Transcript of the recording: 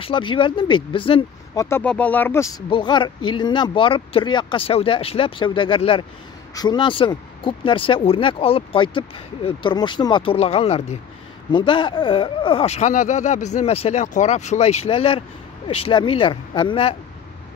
Башлап җибәрдем бит. Безнең ата-бабаларыбыз Болгар иленнән барып төрле якка сәүдә эшләп, сәүдәгәрләр шуннан соң күп нәрсә үрнәк алып кайтып тормышны матурлаганнар ди. Монда ашханада да безне, мәсәлән, карап шулай эшләләр, эшләмиләр. Әмма.